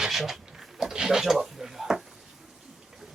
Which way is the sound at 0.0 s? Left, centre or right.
Centre.